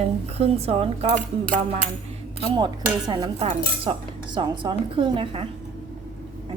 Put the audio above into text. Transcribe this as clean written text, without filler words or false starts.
ครึ่งช้อนก็ประมาณทั้งหมดคือใส่น้ำตาล2 ช้อนครึ่งนะคะ